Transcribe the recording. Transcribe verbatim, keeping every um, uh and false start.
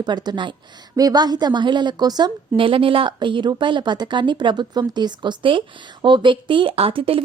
పడుతున్నాయి. వివాహిత మహిళల కోసం నెల నెల వెయ్యి రూపాయల పథకాన్ని ప్రభుత్వం తీసుకొస్తే ఓ వ్యక్తి అతి తెలివి.